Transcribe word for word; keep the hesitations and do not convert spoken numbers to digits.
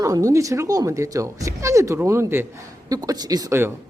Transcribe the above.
눈이 즐거우면 되죠. 식당에 들어오는데 이 꽃이 있어요.